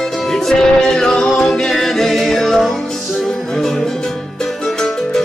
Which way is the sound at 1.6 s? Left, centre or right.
Centre.